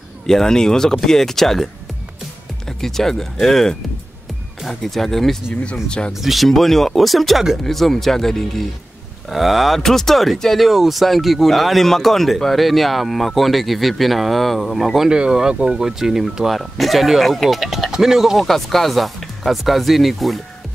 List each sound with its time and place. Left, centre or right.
0.3 s speech: centre
2.8 s speech: centre
5.7 s speech: centre
6.2 s speech: centre
15.0 s speech: centre
18.4 s speech: centre